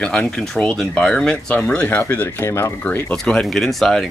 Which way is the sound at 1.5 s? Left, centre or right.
Left.